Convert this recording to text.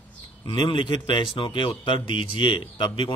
निम्नलिखित प्रश्नों के उत्तर दीजिए, तब भी।